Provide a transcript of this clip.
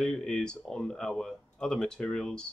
Do is on our other materials,